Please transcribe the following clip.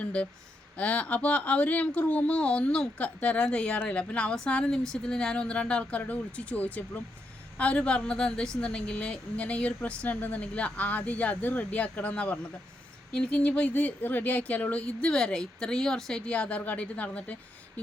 ഉണ്ട്. അപ്പോൾ അവർ നമുക്ക് റൂം ഒന്നും തരാൻ തയ്യാറായില്ല. പിന്നെ അവസാന നിമിഷത്തിൽ ഞാൻ ഒന്ന് രണ്ട് ആൾക്കാരോട് വിളിച്ച് ചോദിച്ചപ്പോഴും അവർ പറഞ്ഞത് എന്താ വെച്ചിട്ടുണ്ടെങ്കിൽ, ഇങ്ങനെ ഈ ഒരു പ്രശ്നം ഉണ്ടെന്നുണ്ടെങ്കിൽ ആദ്യം അത് റെഡിയാക്കണം എന്നാണ് പറഞ്ഞത്. എനിക്കിനിയിപ്പോൾ ഇത് റെഡിയാക്കിയാലുള്ളൂ. ഇതുവരെ ഇത്രയും വർഷമായിട്ട് ഈ ആധാർ കാർഡായിട്ട് നടന്നിട്ട്.